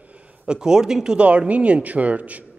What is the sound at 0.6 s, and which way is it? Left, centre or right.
Speech, centre.